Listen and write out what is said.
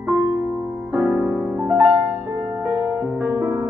(no speech)